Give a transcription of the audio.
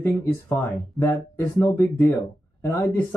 Is fine, that it's no big deal. And I decided.